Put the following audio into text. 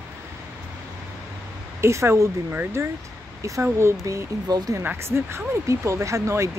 If I will be murdered, if I will be involved in an accident. How many people, they had no idea.